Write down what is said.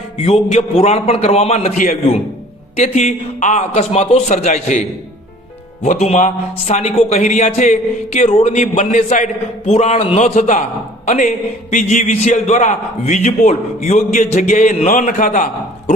યોગ્ય પુરાણ પણ કરવામાં નથી આવ્યું, તેથી આ અકસ્માતો સર્જાય છે. વધુમાં સ્થાનિકો કહી રહ્યા છે કે રોડની બંને સાઈડ પુરાણ ન થતા અને પીજીવીસીએલ દ્વારા વીજપોલ યોગ્ય જગ્યાએ ન નખાતા.